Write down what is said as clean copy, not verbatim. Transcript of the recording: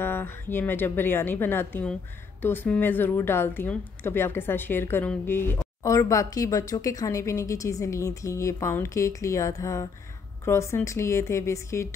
ये मैं जब बिरयानी बनाती हूँ तो उसमें मैं ज़रूर डालती हूँ, कभी आपके साथ शेयर करूँगी। और बाकी बच्चों के खाने पीने की चीज़ें ली थी, ये पाउंड केक लिया था, क्रॉसेंट लिए थे, बिस्किट।